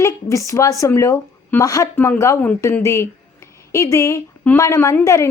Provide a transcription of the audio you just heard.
విశ్వాసంలో మహాత్మంగా ఉంటుంది. ఇది మనమందరినీ.